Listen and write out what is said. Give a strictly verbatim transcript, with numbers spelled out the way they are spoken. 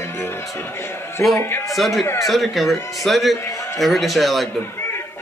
Be able to. Well, Cedric, Cedric and Rick, Cedric and Ricochet are like the.